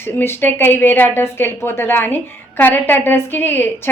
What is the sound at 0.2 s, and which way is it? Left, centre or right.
A woman's voice, left.